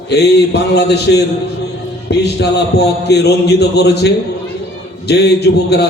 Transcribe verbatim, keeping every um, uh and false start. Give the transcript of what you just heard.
এই বাংলাদেশের পিচঢালা পথকে রঞ্জিত করেছে, যে যুবকেরা।